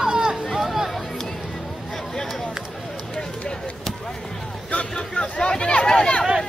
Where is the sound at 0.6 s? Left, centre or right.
Centre.